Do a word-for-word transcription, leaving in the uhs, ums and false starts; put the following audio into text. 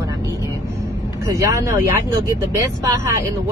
What I'm eating. Cause y'all know y'all can go get the best faja in the world.